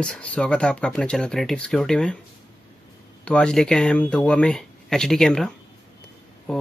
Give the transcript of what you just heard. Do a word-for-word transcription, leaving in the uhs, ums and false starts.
स्वागत है आपका अपने channel creative security में। तो आज लेके आए हैं हम दहुआ में H D camera.